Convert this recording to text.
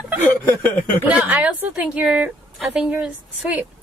No, I also think you're sweet.